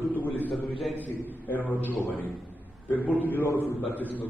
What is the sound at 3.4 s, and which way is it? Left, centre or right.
Speech, left.